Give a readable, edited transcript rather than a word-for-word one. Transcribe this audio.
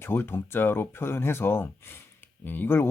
겨울 동자로 표현해서 이걸.